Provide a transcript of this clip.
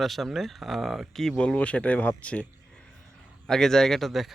সামনে কি বলবো সেটাই ভাবছি। আগে জায়গাটা দেখা।